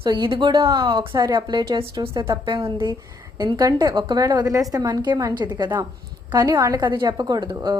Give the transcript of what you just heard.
So ఇది కూడా ఒకసారి అప్లై చేసి చూస్తే తప్పే ఉంది, ఎందుకంటే ఒకవేళ వదిలేస్తే మనకే మంచిది కదా. కానీ వాళ్ళకి అది చెప్పకూడదు.